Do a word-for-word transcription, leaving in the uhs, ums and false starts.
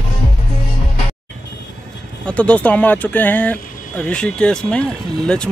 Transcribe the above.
हाँ तो दोस्तों हम आ चुके हैं ऋषिकेश में लक्ष्मण।